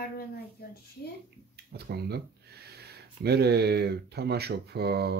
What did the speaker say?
რა თქმა უნდა. მერე ვთამაშობ.